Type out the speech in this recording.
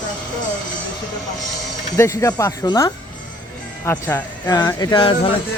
দেশিটা 500 না? আচ্ছা, এটা।